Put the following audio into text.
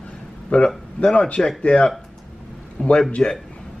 But then I checked out Webjet.